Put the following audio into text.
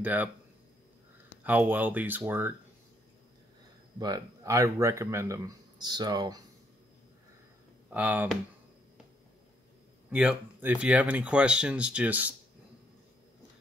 Depth how well these work, but I recommend them. So, yep, if you have any questions, just